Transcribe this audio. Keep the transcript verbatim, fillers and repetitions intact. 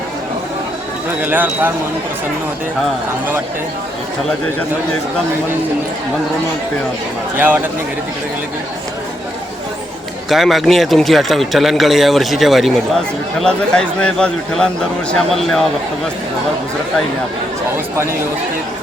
तिथं गेल्यावर फार मन प्रसन्न होते, चांगलं वाटते. विठ्ठलाच्या ह्याच्यात म्हणजे एकदम मन मन रमते. या वाटत नाही घरी तिकडे गेले की. काय मागणी आहे तुमची आता विठ्ठलांकडे या वर्षीच्या वारीमध्ये? बस विठ्ठलाचं काहीच नाही, बस विठ्ठलानं दरवर्षी आम्हाला न्यावा फक्त, बस बस, दुसरं काही नाही आपलं. पाऊस पाणी व्यवस्थित.